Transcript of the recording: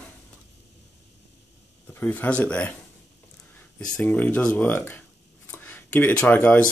The proof has it there. This thing really does work. Give it a try, guys.